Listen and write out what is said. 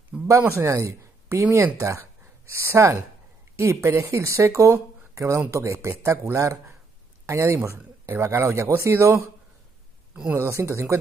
Vamos a añadir pimienta, sal y perejil seco, que va a dar un toque espectacular. Añadimos el bacalao ya cocido, unos 250